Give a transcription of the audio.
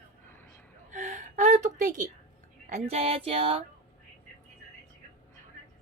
아유, 똑대기. 앉아야죠.